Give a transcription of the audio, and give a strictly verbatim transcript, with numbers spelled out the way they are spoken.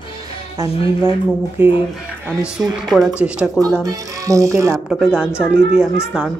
And meanwhile মোমোকে আমি সুথ করার চেষ্টা করলাম। মোমোকে ল্যাপটপে গান চালিয়ে দিয়ে আমি স্নান।